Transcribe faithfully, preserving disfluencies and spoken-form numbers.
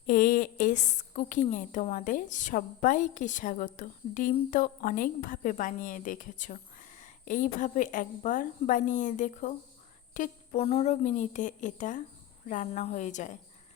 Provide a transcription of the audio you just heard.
A S কুকিংয়ে তোমাদের সবাইকে স্বাগত। ডিম তো অনেকভাবে বানিয়ে দেখেছ, এইভাবে একবার বানিয়ে দেখো, ঠিক পনেরো মিনিটে এটা রান্না হয়ে যায়।